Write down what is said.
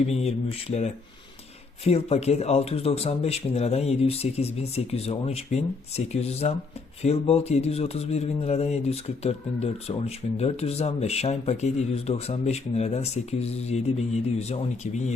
2023'lere. Feel paket 695 bin liradan 708.800'e 13.800 zam. Feel Bold 731 bin liradan 744.400'e 13.400 zam ve Shine paket 795 bin liradan 807.700'e 12.700.